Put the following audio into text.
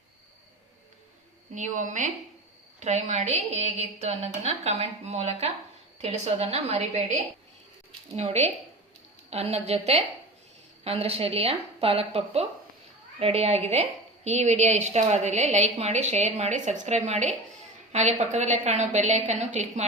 ನೀವೊಮ್ಮೆ try ಮಾಡಿ ಹೇಗಿತ್ತು ಅನ್ನೋದನ್ನು ಕಮೆಂಟ್ ಮೂಲಕ ತಿಳಿಸೋದನ್ನು ಮರಿಬೇಡಿ. ನೋಡಿ, ಅನ್ನದ ಜೊತೆ ಆಂಧ್ರ ಶೈಲಿಯ ಪಾಲಕ್ ಪಪ್ಪು ರೆಡಿಯಾಗಿದೆ. ಈ ವಿಡಿಯೋ ಇಷ್ಟವಾದಲ್ಲಿ ಲೈಕ್ ಮಾಡಿ, ಶೇರ್ ಮಾಡಿ, ಸಬ್ಸ್ಕ್ರೈಬ್ ಮಾಡಿ. ಹಾಗೆ ಪಕ್ಕದಲ್ಲೇ ಕಾಣೋ ಬೆಲ್ಲೈಕನ್ನು ಕ್ಲಿಕ್ ಮಾಡಿ.